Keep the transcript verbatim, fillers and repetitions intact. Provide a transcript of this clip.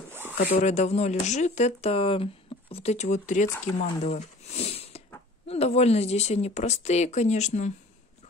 Которая давно лежит, это вот эти вот турецкие мандалы. Ну, довольно здесь они простые, конечно.